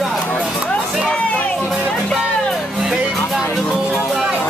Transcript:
Baby got the move.